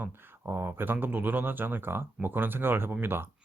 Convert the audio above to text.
배당금도 늘어나지 않을까 뭐 그런 생각을 해봅니다.